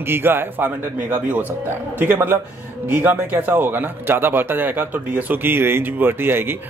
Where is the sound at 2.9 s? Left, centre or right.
Right.